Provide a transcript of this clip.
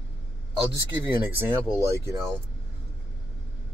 I'll just give you an example, like, you know,